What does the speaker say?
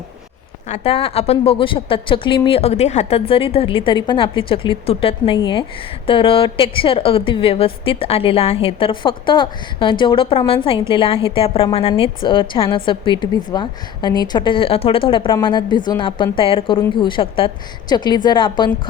आता आपण बघू शकता, चकली मी अगदी हातात जरी धरली तरी पण आपली चकली तुटत नाही आहे. तर टेक्स्चर अगदी व्यवस्थित आलेलं आहे. तर फक्त जेवढं प्रमाण सांगितलेलं आहे त्या प्रमाणानेच छान असं पीठ भिजवा आणि छोट्या थोड्या थोड्या प्रमाणात भिजून आपण तयार करून घेऊ शकतात. चकली जर आपण.